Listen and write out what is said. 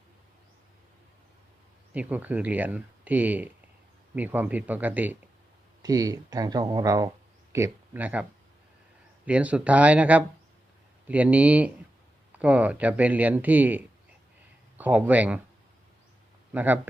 นี่ก็คือเหรียญที่ มีความผิดปกติ ที่ทางช่องของเราเก็บนะครับ เหรียญสุดท้ายนะครับ เหรียญนี้ ก็จะเป็นเหรียญที่ ขอบแหว่ง นะครับ